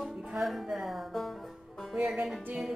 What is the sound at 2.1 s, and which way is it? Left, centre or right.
Speech, right.